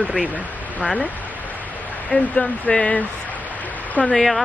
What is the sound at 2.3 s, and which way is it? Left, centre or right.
Speech, left.